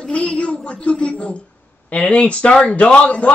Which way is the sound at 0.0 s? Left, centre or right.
Left.